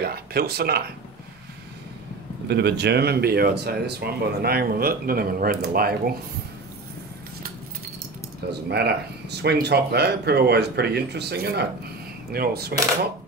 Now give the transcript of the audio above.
Pilsener. A bit of a German beer, I'd say, this one, by the name of it. Didn't even read the label. Doesn't matter. Swing top though, always pretty interesting, isn't it? The old swing top.